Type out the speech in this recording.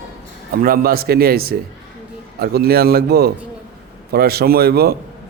আমরা আব্বা আজকে নিয়ে আইছে, আর কোন নিয়ে আন লাগবো? পড়ার সময় হইব।